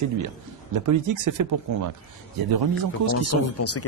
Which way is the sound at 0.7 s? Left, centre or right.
Right.